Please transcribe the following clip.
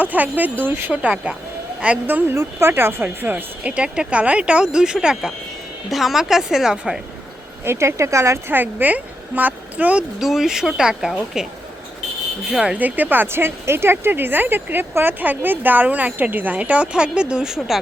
থাকবে 200 টাকা, একদম লুটপাট অফার ভিউয়ার্স। এটা একটা কালার, এটাও 200 টাকা, ধামাকা সেল অফার। এটা একটা কালার থাকবে মাত্র 200 টাকা। ওকে ভিউয়ার্স, দেখতে পাচ্ছেন এটা একটা ডিজাইন, এটা ক্রেপ করা থাকবে, দারুণ একটা ডিজাইন, এটাও থাকবে 200 টাকা।